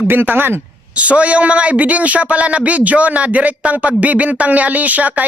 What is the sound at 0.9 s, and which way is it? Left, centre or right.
Speech, right.